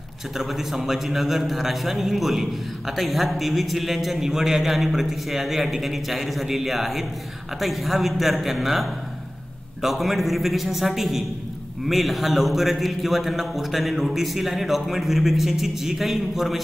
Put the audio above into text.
छत्रपती संभाजीनगर, धाराशिव आणि हिंगोली. आता ह्या 23 जिल्ह्यांच्या निवड याद्या आणि प्रतीक्षा याद्या या ठिकाणी जाहीर झालेल्या आहेत. आता ह्या विद्यार्थ्यांना डॉक्युमेंट व्हेरिफिकेशनसाठीही मेल हा लवकरात येईल किंवा त्यांना पोस्टाने नोटीस येईल आणि डॉक्युमेंट व्हेरिफिकेशनची जी काही इन्फॉर्मेशन.